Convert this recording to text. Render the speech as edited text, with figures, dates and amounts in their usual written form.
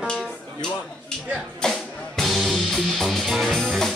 You want? Yeah.